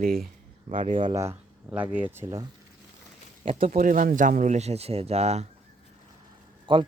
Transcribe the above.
বাড়িওয়ালা লাগিয়েছিল। এত পরিমাণ জামরুল এসেছে যা।